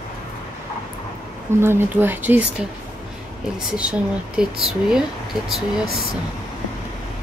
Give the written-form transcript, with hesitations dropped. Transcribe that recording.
O nome do artista, ele se chama Tetsuya Tetsuya-san.